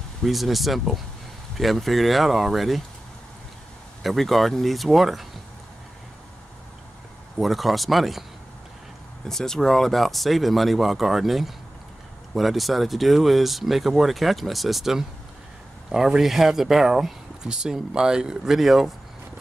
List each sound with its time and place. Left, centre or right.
0.2 s speech: centre
4.0 s speech: centre
7.3 s speech: centre
9.3 s speech: centre